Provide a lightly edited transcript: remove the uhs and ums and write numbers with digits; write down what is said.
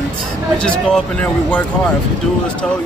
We just go up in there, we work hard. If you do what's told,